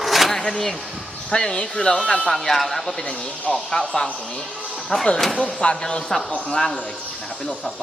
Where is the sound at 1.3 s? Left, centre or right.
Left.